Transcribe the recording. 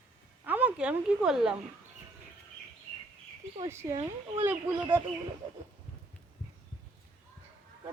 আমাকে আমি কি করলাম, কি করছি আমি? বলে বুলো দাদু, বুলো দাদু।